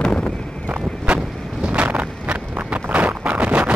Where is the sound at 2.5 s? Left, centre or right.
Right.